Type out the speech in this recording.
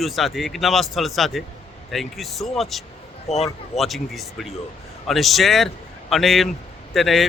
સાથે, એક નવા સ્થળ સાથે. Thank you so much for watching this video અને શેર અને તેને.